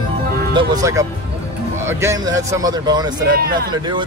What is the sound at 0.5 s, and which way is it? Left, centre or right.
A man's voice, centre.